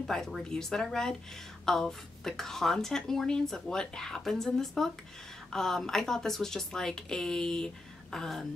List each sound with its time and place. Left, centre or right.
0.0 s a woman's voice: centre